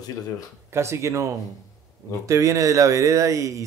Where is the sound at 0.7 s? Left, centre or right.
Right.